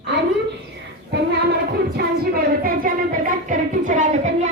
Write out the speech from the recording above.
आणि त्यांनी आम्हाला खूप छान शिकवलं. त्याच्यानंतर काटकर टीचर आले, त्यांनी.